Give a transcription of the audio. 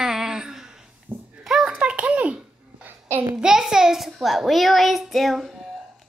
That looks like Henry. And this is what we always do.